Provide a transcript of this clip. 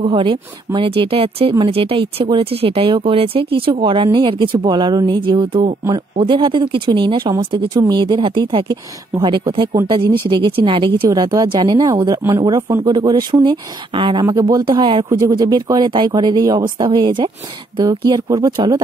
ঘরে, মানে যেটা ইচ্ছে করেছে সেটাইও করেছে, কিছু করার নেই আর কিছু বলারও নেই, যেহেতু মানে ওদের হাতে তো কিছু নেই না, সমস্ত কিছু মেয়েদের হাতেই থাকে। ঘরে কোথায় কোনটা জিনিস রেখেছি না রেখেছি ওরা তো আর জানে না, ওরা ফোন করে করে শুনে আর আমাকে বলতে হয় আর খুঁজে খুঁজে বের করে, তাই ঘরের এই অবস্থা হয়ে যায়। তো কি আর করবো, চলো।